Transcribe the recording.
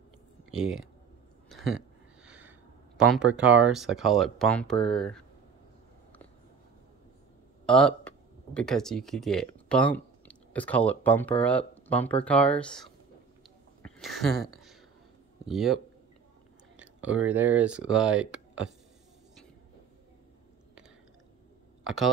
Yeah. Bumper cars, I call it bumper up because you could get bumped. Let's call it bumper up, bumper cars. Yep. Over there is like a, I call